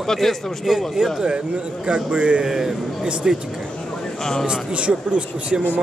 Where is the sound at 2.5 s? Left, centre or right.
Centre.